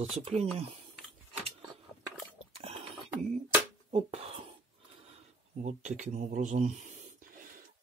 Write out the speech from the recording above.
Зацепление. И оп. Вот таким образом.